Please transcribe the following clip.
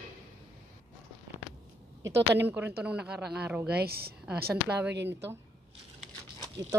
Ito, tanim ko rin to nung nakarang araw, guys. Sunflower din ito. Ito.